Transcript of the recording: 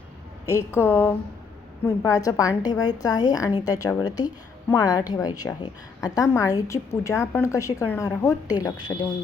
एक पिंपळाचं पान ठेवायचं आहे आणि त्याच्यावरती माळा ठेवायची आहे. आता माळेची पूजा आपण कशी करणार आहोत ते लक्ष देऊन.